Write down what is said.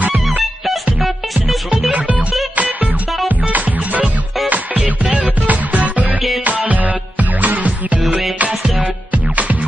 Faster, makes us stronger. Work it harder, do it faster.